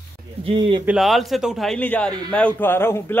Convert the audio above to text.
जी बिलाल से तो उठाई नहीं जा रही, मैं उठा रहा हूँ।